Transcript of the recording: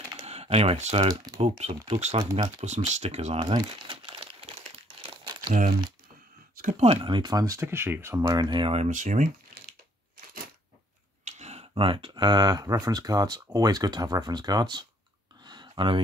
Anyway, so, oops, it looks like I'm going to have to put some stickers on, I think. It's a good point. I need to find the sticker sheet somewhere in here, I'm assuming. Right, reference cards. Always good to have reference cards. I know.